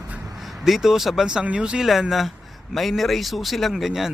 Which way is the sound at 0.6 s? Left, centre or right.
Centre.